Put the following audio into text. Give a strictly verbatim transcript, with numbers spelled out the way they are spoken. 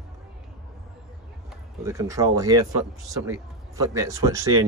With the controller here, flip, simply flick that switch there and